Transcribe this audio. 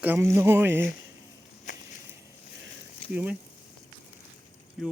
กำน้อย อยู่ไหม